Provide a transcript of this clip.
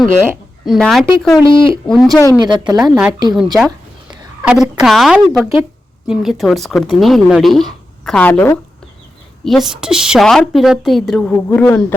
ನಿಮಗೆ ನಾಟಿ ಕೋಳಿ ಹುಂಜ ಏನಿರುತ್ತಲ್ಲ, ನಾಟಿ ಹುಂಜ, ಅದ್ರ ಕಾಲು ಬಗ್ಗೆ ನಿಮಗೆ ತೋರಿಸ್ಕೊಡ್ತೀನಿ. ಇಲ್ಲಿ ನೋಡಿ, ಕಾಲು ಎಷ್ಟು ಶಾರ್ಪ್ ಇರುತ್ತೆ ಇದ್ರ ಉಗುರು ಅಂತ.